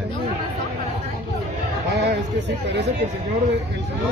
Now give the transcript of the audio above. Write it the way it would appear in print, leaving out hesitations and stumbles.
Ah, es que sí, parece que el señor.